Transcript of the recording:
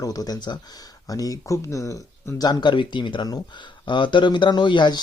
होतो त्यांचा आणि खूप जाणकार व्यक्ती मित्रांनो. तर मित्रांनो, ह्या.